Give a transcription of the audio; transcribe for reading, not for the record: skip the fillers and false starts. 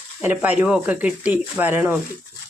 അതിന്റെ പരുവമൊക്കെ കിട്ടി വരണമെങ്കിൽ.